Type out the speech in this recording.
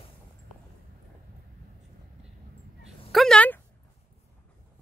Kom dan!